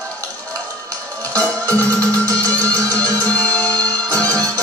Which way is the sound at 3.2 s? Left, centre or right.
Left.